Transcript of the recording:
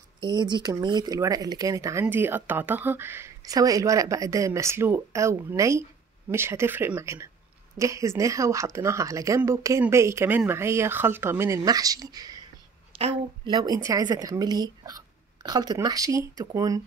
دي كمية الورق اللي كانت عندي قطعتها، سواء الورق بقى ده مسلوق أو ني مش هتفرق معانا. جهزناها وحطيناها على جنب، وكان باقي كمان معايا خلطة من المحشي، أو لو انت عايزة تعملي خلطة محشي تكون.